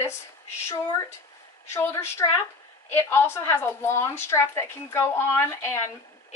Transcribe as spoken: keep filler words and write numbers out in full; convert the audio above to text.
This short shoulder strap. It also has a long strap that can go on, and